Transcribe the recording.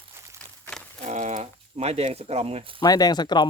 ไม้แดงสกรัมไง ไม้แดงสกรอม